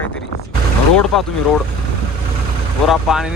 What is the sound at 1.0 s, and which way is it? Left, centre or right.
Speech, centre.